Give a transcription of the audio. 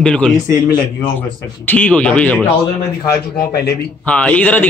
बिल्कुल। ये सेल में लगी हुई है अगस्त तक। ठीक हो गया भाई। ट्राउजर मैं दिखा चुका हूँ पहले भी। हाँ, ये इधर।